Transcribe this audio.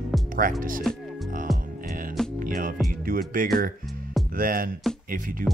Practice it. And you know, if you do it bigger, then if you do